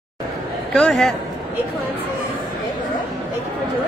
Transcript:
Go ahead. Hey Clancy. Hey Laura. Thank you for joining.